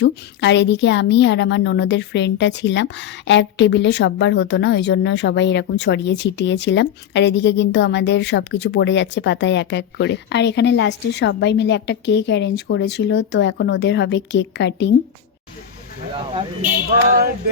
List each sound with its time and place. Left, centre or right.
0.0 s a woman's voice: left